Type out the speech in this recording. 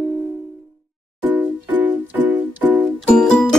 (no speech)